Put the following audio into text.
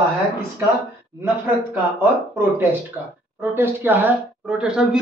है किसका? नफरत का और प्रोटेस्ट का। प्रोटेस्ट क्या है? प्रोटेस्ट है।